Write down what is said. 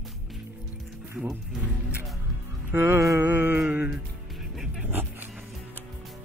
Hey.